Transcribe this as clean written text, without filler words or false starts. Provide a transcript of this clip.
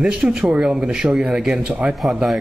In this tutorial, I'm going to show you how to get into iPod.